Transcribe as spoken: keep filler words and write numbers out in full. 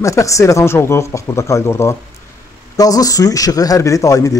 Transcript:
Mətbəx hissə ilə tanış olduq. Bax burada koridorda. Qazı, suyu, işığı hər biri daimidir.